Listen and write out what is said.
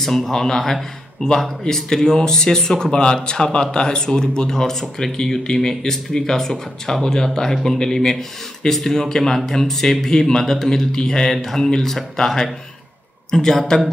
संभावना है। वह स्त्रियों से सुख बड़ा अच्छा पाता है। सूर्य बुध और शुक्र की युति में स्त्री का सुख अच्छा हो जाता है। कुंडली में स्त्रियों के माध्यम से भी मदद मिलती है, धन मिल सकता है। जातक।